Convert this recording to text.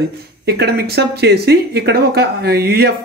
ఇక్కడ మిక్సప్ చేసి ఇక్కడ ఒక యుఎఫ్.